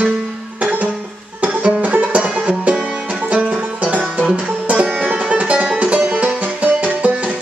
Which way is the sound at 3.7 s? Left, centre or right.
Right.